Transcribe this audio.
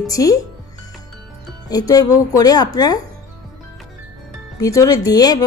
এই তো এভাবে করে আপনার ভিতরে দিয়ে।